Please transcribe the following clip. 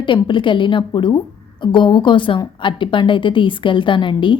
టెంపుల్కి వెళ్ళినప్పుడు గోవు కోసం అరటిపండు అయితే తీసుకెళ్తానండి.